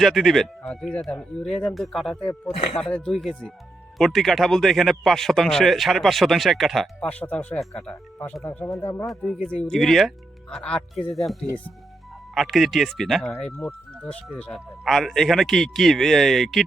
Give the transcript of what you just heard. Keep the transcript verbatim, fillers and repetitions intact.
জাতি দিবেন? হ্যাঁ, দুই জাত। আমি ইউরিয়া দাম দুই কাটাতে, প্রতি কাটাতে দুই কেজি। প্রতি কাঠা বলতে এখানে পাঁচ শতাংশে, সাড়ে পাঁচ শতাংশে এক কাঠা। পাঁচ শতাংশ এক কাঠা। পাঁচ শতাংশ মানে আমরা দুই KG urea urea আর আট কেজি দাম টিএসপি। আট কেজি টিএসপি না? হ্যাঁ, এই মোট দশ কেজি সার দেন। আর এখানে কি কি এ, কীট?